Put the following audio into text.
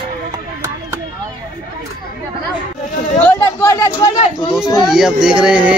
तो दोस्तों ये आप देख रहे हैं।